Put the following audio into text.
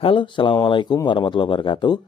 Halo, assalamualaikum warahmatullahi wabarakatuh.